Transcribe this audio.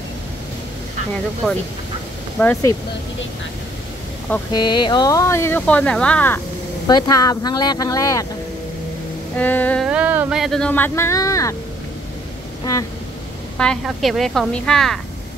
เนี่ยทุกคน เบอร์ 10 เบอร์ที่ได้ตัด โอเค โอ้ที่ทุกคนแบบว่า first time ครั้งแรกครั้งแรก เออ ไม่อัตโนมัติมาก อ่ะ ไป เอาเก็บเลยของมีค่า